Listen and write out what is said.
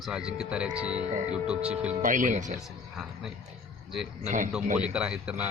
अजिंक्य ताऱ्याची यूट्यूबची film पाहिली ना sir. असेल. हां, नाही, जे नवीन डोंबिवलीकर आहेत त्यांना.